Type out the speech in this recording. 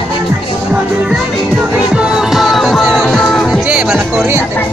Lleva la corriente.